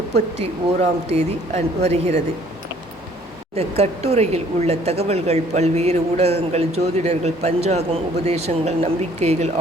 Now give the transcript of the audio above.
31ஆம் தேதி வருகிறது. இந்த கட்டுரையில் உள்ள தகவல்கள் பல்வேறு ஊடகங்கள், ஜோதிடர்கள், பஞ்சாங்கம், உபதேசங்கள், நம்பிக்கைகள்.